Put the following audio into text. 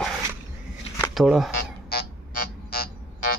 थोड़ा।